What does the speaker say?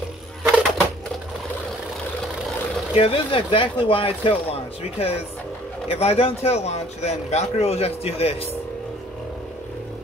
Yeah, this is exactly why I tilt launch, because if I don't tilt launch, then Valkyrie will just do this.